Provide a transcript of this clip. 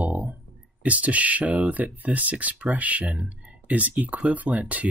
Goal is to show that this expression is equivalent to